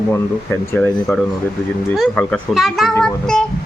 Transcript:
বন্ধ, ফ্যান চালাইনি, কারণ ওদের দুজন একটু হালকা সর্দি সর্দি মতো।